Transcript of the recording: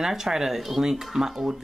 And I try to link my old